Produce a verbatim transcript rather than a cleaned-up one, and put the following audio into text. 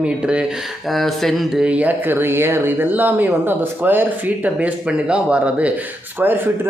Metre, cent, acre, ஏர், இதெல்லாமே வந்து அந்த ஸ்கொயர் ஃபீட்டை பேஸ் பண்ணி தான் வர்றது. Square feet.